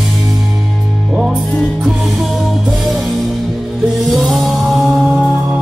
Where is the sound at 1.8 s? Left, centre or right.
Centre.